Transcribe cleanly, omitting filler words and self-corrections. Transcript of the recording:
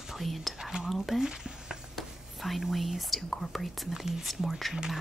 Play into that a little bit. Find ways to incorporate some of these more dramatic.